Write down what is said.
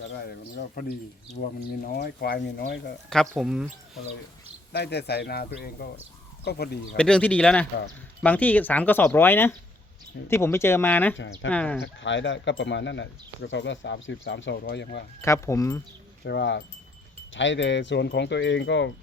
ก็ได้มันก็พอดีวัวมันมีน้อยควายมีน้อยก็ ครับผม ก็เลยได้แต่ใส่นาตัวเองก็พอดีครับ เป็นเรื่องที่ดีแล้วนะ ครับ บางที่3กระสอบ100นะ ที่ผมไปเจอมานะ ใช่ถ้าขายได้ก็ประมาณนั้นแหละกระสอบละ33 200ยังว่า ครับผม แต่ว่าใช้แต่ส่วนของตัวเองก็